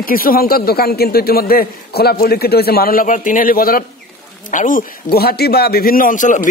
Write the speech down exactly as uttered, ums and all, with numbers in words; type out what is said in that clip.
কিছু সংখ্যক দোকান কিন্তু ইতিমধ্যে খোলা পৰিলক্ষিত হৈছে মানলাপাৰা তিনিআলি বজাৰত আৰু গুৱাহাটী বা বিভিন্ন অঞ্চল।